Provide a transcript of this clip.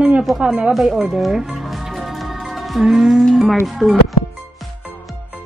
Ano niyo po camera by order? Mark II.